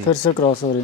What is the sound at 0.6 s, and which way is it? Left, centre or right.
Speech, centre.